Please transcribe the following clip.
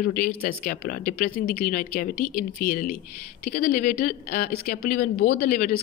Rotates the scapula, depressing the glenoid cavity inferiorly. ठीक है, the levator scapulae, when both the levator